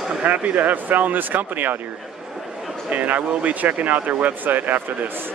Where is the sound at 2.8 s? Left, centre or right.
Right.